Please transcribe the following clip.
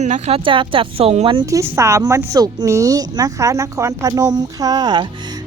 นะคะจะจัดส่งวันที่ 3 วันศุกร์นี้นะคะ นครพนมค่ะ